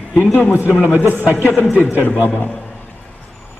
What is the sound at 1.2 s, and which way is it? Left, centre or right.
Speech, right.